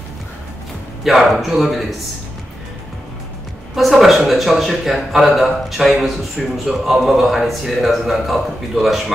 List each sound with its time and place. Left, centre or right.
1.0 s a man's voice: centre
3.7 s a man's voice: centre